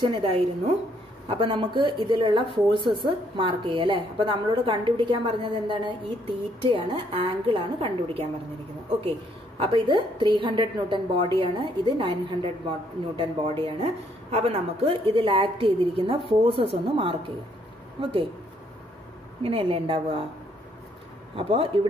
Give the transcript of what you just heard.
ഇതായിരുന്നു. അപ്പൊ നമുക്ക് ഇതിലുള്ള ഫോഴ്സസ് മാർക്ക് ചെയ്യാം അല്ലേ? അപ്പൊ നമ്മളോട് കണ്ടുപിടിക്കാൻ പറഞ്ഞത് എന്താണ്? ഈ തീറ്റയാണ്, ആംഗിളാണ് കണ്ടുപിടിക്കാൻ പറഞ്ഞിരിക്കുന്നത്. ഓക്കെ, അപ്പൊ ഇത് 300 ന്യൂട്ടൺ ബോഡിയാണ്, ഇത് 900 ന്യൂട്ടൺ ബോഡിയാണ്. അപ്പൊ നമുക്ക് ഇതിൽ ആക്ട് ചെയ്തിരിക്കുന്ന ഫോഴ്സസ് ഒന്ന് മാർക്ക് ചെയ്യാം. ഓക്കെ, ഇങ്ങനെയല്ലേ ഉണ്ടാവുക? അപ്പോൾ ഇവിടെ